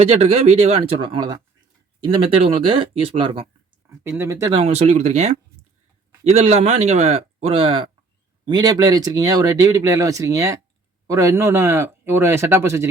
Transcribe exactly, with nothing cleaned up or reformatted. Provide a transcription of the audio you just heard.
ப்ரொஜெக்டருக்கு வீடியோவை அனுப்பிச்சிடுறோம், அவ்வளோதான். இந்த மெத்தட் உங்களுக்கு யூஸ்ஃபுல்லாக இருக்கும். இப்போ இந்த மெத்தட் நான் உங்களுக்கு சொல்லி கொடுத்துருக்கேன். இது இல்லாமல் நீங்கள் ஒரு மீடியா பிளேயர் வச்சுருக்கீங்க, ஒரு டிவிடி பிளேயரில் வச்சுருக்கீங்க, ஒரு இன்னொன்று ஒரு set top box வச்சுருக்கீங்க.